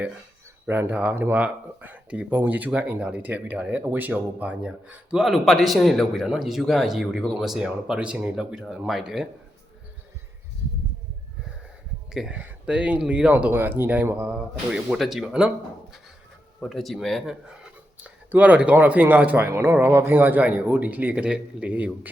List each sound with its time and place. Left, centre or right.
0.7 s speech: right
5.1 s a man's voice: centre
12.3 s speech: centre
13.5 s speech: right
14.9 s a man's voice: centre
16.6 s a man's voice: centre
17.5 s a sound: centre
18.3 s speech: right
19.5 s speech: right